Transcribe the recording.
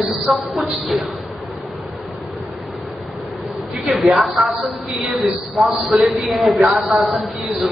सब कुछ किया, क्योंकि व्यास आसन की ये रिस्पॉन्सिबिलिटी है, व्यास आसन की।